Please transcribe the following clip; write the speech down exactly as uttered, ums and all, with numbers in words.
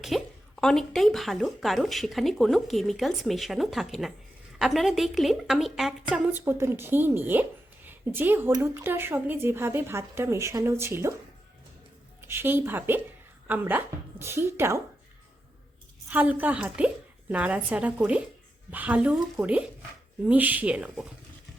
অনেকটাই ভালো, কারণ সেখানে কোনো কেমিক্যালস মেশানো থাকে না। আপনারা দেখলেন আমি এক চামচ মতন ঘি নিয়ে যে হলুদটার সঙ্গে যেভাবে ভাতটা মেশানো ছিল সেইভাবে আমরা ঘিটাও হালকা হাতে নাড়াচাড়া করে ভালো করে মিশিয়ে নেব।